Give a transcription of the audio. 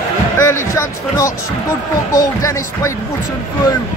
Early chance for Notts, some good football. Dennis played Wootton through.